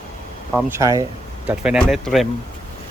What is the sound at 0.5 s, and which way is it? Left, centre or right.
Speech, centre.